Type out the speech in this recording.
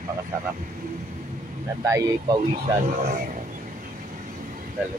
Napakasarap na tayo'y pawisan.